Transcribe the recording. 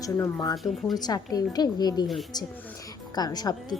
জন্য মা তো ভোর 4টে উঠে রেডি হচ্ছে, কারণ সব কিছু।